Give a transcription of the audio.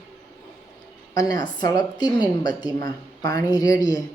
અને આ સળગતી મીણબત્તીમાં પાણી રેડીએ.